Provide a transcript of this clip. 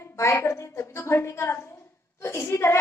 Bye करते हैं तभी तो घर लेकर आते हैं। तो इसी तरह।